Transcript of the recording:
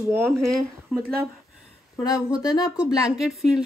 Warm है, मतलब थोड़ा होता है ना आपको ब्लैंकेट फील।